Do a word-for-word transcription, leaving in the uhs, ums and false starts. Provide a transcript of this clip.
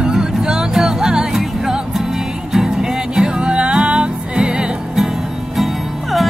Don't know why you come to me, you can't hear what I'm saying.